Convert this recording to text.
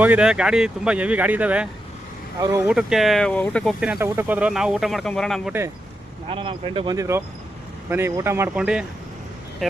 ಹೋಗಿದೆ ಗಾಡಿ, ತುಂಬ ಹೆವಿ ಗಾಡಿ ಇದ್ದಾವೆ. ಅವರು ಊಟಕ್ಕೆ ಹೋಗ್ತೀನಿ ಅಂತ ಊಟಕ್ಕೆ ಹೋದ್ರು. ನಾವು ಊಟ ಮಾಡ್ಕೊಂಡು ಬರೋಣ ಅಂದ್ಬಿಟ್ಟು ನಾನು ನಮ್ಮ ಫ್ರೆಂಡು ಬಂದಿದ್ರು. ಬನ್ನಿ, ಊಟ ಮಾಡ್ಕೊಂಡು.